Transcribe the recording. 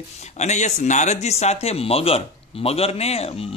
અને યસ, નારદજી સાથે મગરને.